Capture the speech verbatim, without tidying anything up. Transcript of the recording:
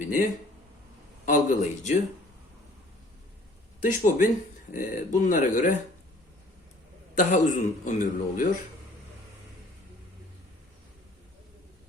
Bobini algılayıcı. Dış bobin bunlara göre daha uzun ömürlü oluyor.